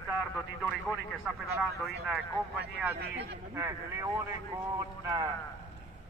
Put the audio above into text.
Ritardo di Dorigoni che sta pedalando in compagnia di Leone con.